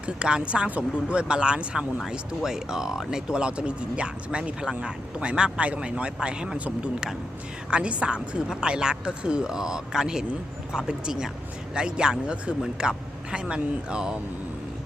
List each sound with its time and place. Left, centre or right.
0.0 s speech: right
7.7 s speech: right